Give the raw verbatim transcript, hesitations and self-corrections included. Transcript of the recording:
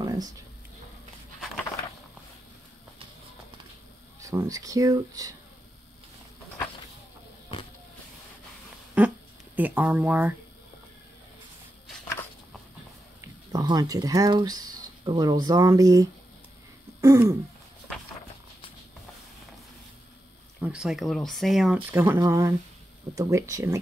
Honest. This one's cute. The armoire. The haunted house. A little zombie. Looks like a little seance going on with the witch and the